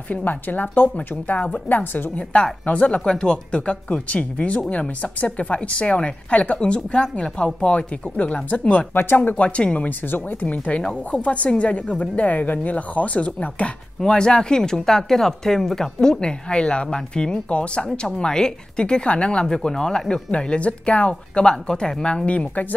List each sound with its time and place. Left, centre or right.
0.1 s a woman's voice: left
2.6 s speech: left
8.9 s speech: left
9.3 s speech: left
9.8 s a woman's voice: left
10.4 s speech: left